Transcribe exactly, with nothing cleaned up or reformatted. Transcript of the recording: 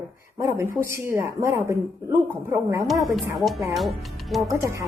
เมื่อเราเป็นผู้เชื่อ เมื่อเราเป็นลูกของพระองค์แล้ว เมื่อเราเป็นสาวกแล้ว เราก็จะถ่าย